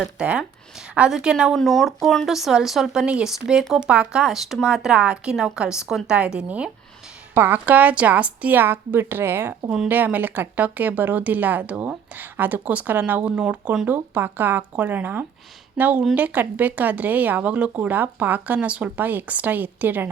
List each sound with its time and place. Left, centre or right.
0.0 s a woman's voice: centre
1.5 s a woman's voice: centre
7.3 s a woman's voice: right